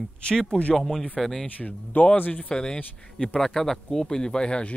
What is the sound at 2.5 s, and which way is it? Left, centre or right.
Speech, left.